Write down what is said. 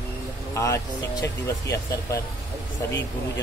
आज शिक्षक दिवस के अवसर पर सभी गुरुजन।